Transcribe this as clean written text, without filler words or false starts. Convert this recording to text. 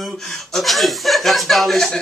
3. That's a violation.